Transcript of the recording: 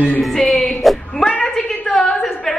Sí. Bueno, chiquitos, espero